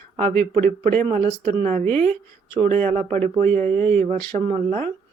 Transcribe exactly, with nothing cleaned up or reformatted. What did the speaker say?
అవి ఇప్పుడిప్పుడే మలుస్తున్నవి. చూడు ఎలా పడిపోయాయో ఈ వర్షం వల్ల.